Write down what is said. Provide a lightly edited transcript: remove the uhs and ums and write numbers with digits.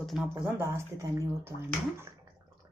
ஊற்றினா போதும், ஜாஸ்தி தண்ணி ஊற்ற வேணாம்.